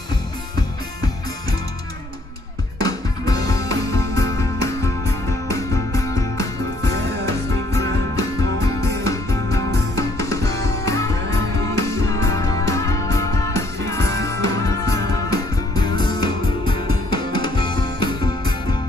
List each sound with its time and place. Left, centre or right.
2.8 s music: centre
7.7 s music: centre